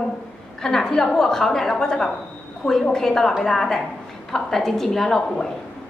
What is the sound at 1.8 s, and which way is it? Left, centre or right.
A woman's voice, centre.